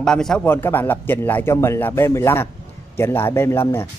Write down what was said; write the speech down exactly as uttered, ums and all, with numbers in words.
ba mươi sáu vôn các bạn lập trình lại cho mình là B mười lăm, chỉnh lại B mười lăm nè.